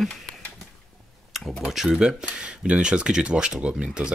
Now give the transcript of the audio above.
Abba a csőbe, ugyanis ez kicsit vastagabb, mint az.